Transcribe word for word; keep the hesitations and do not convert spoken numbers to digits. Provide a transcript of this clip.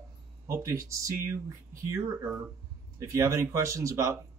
Hope to see you here, or if you have any questions about